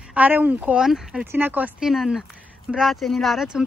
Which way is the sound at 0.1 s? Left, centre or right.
Centre.